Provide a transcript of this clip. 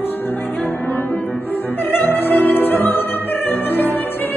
Моя. Ревнощі девчонок, ревнощі.